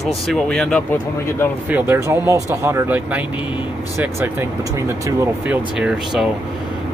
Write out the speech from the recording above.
We'll see what we end up with when we get done with the field. There's almost 100, like 96, I think, between the two little fields here. So